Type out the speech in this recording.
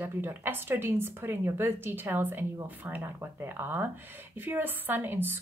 www.astrodienst, put in your birth details, and you will find out what they are. If you're a sun in